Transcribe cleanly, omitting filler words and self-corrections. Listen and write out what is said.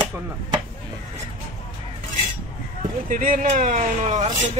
சொன்னான். திடீர்னு அவனை வர சொல்லி.